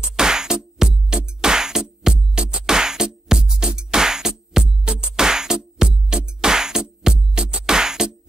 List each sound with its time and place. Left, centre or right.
0.1 s music: centre